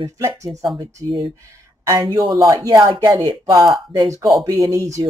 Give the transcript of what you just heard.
Reflecting something to you, and you're like, yeah, I get it, but there's got to be an easier